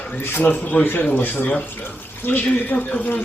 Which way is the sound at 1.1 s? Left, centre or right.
Left.